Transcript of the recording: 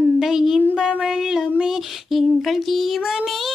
இன்ப வெள்ளமே எங்கள் ஜீவனே.